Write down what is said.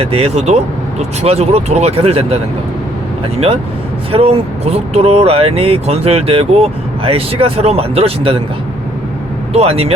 내에서도 또 추가적으로 도로가 개설된다든가, 아니면 새로운 고속도로 라인이 건설되고 IC가 새로 만들어진다든가, 또 아니면